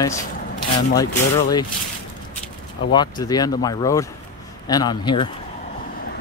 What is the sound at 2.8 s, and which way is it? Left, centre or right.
Speech, centre.